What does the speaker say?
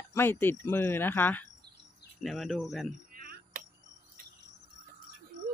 ไม่ติดมือนะคะ เดี๋ยวมาดูกัน